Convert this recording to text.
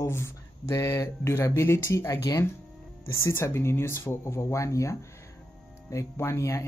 Of the durability, again, the seats have been in use for over 1 year, like 1 year.